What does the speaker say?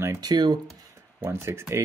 192, 168.